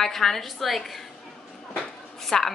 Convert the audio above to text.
I kind of just like sat on